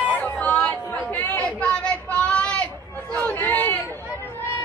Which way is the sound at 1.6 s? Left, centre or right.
Centre.